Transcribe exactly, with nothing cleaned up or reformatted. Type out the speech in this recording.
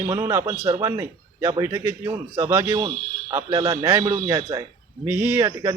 म्हणून आपण सर्वांनी या बैठकीत येऊन सहभागी होऊन आपल्याला न्याय मिळवून घ्यायचा आहे. मीही या ठिकाणी.